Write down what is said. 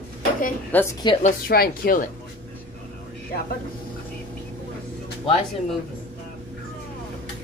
Okay. Let's try and kill it. Yeah, but Why is it moving?